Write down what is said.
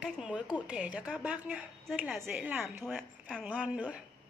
Cách muối cụ thể cho các bác nhé, rất là dễ làm thôi ạ, và ngon nữa.